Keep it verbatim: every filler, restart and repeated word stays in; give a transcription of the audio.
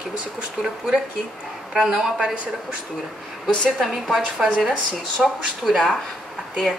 Aqui você costura por aqui, pra não aparecer a costura. Você também pode fazer assim, só costurar até